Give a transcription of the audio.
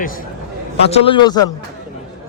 45 বলছেন।